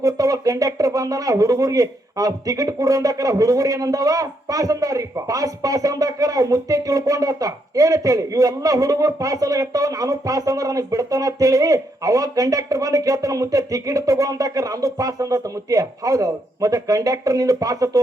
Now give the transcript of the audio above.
ಕೂತವ. Conductor ಬಂದನ, ಹುಡುಗರಿಗೆ ಆ ಟಿಕೆಟ್ ಕೊಡ್ರಿ ಅಂದಾಕರ ಹುಡುಗರು ಏನಂದವ? ಪಾಸ್ ಅಂದಾರಿಪ್ಪ. Pass pass ಅಂದಾಕರ ಮುತ್ತೆ ತಿಳ್ಕೊಂಡಾತ. ಏನಂತ ಹೇಳಿ? ಇವೆಲ್ಲ ಹುಡುಗರು ಪಾಸ್ ಅಲ್ಲಾಗತ್ತಾವ, ನಾನು ಪಾಸ್ ಅಂದ್ರ ನನಗ್ ಬಿಡ್ತಾನ ಅಂತೇಳಿ. ಅವಾಗ ಕಂಡಕ್ಟರ್ ಬಂದು ಕೇಳ್ತಾನ, ಮುತ್ತೆ ಟಿಕೆಟ್ ತಗೋ ಅಂದಾಕರ ನಂದು ಪಾಸ್ ಅಂದತ್ತ ಮುತ್ತೆ. ಹೌದೌದು. ಮತ್ತೆ ಕಂಡಕ್ಟರ್ ನಿಂದ ಪಾಸ್.